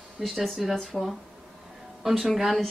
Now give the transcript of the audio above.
Wie stellst du dir das vor? Und schon gar nicht.